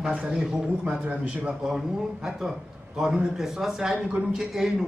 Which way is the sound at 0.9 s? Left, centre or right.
Right.